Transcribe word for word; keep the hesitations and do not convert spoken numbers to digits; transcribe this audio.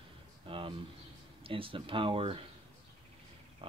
Um, instant power.